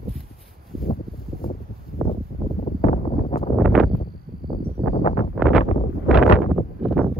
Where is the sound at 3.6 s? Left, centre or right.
Centre.